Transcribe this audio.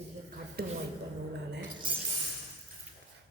இதை கட்டுவோம் இப்போ நூலால்.